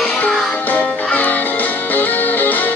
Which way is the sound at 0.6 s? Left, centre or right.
Left.